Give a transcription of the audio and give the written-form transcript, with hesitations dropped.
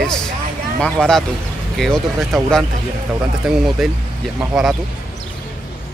Es más barato que otros restaurantes y el restaurante está en un hotel y es más barato.